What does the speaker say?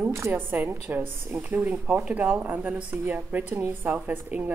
Nuclear centers, including Portugal, Andalusia, Brittany, Southwest England.